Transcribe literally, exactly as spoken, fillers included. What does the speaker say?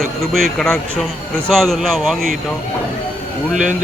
கிருபை கடாட்சம் பிரசாதம்லாம் வாங்கிக்கிட்டோம். உள்ளேருந்து.